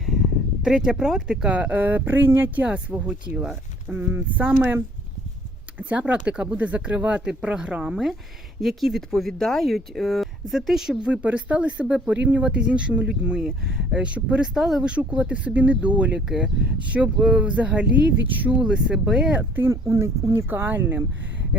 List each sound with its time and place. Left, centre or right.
0.6 s speech: centre
1.5 s speech: right
2.6 s speech: right
3.8 s speech: right
5.9 s speech: right
8.6 s speech: centre
11.2 s speech: right
14.5 s speech: centre
14.8 s speech: right
16.3 s speech: centre
16.8 s speech: right
18.7 s speech: centre
19.7 s speech: right
20.5 s speech: right